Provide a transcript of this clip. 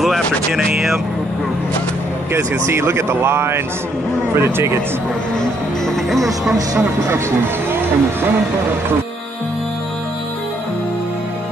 A little after 10 a.m. You guys can see, look at the lines for the tickets. The Aerospace Center for Excellence and the Fleming.